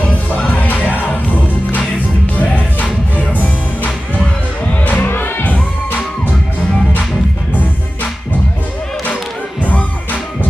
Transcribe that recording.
Find out who is the best.